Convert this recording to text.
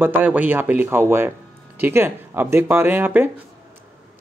बताया वही यहाँ पे लिखा हुआ है, ठीक है। आप देख पा रहे हैं यहाँ पे।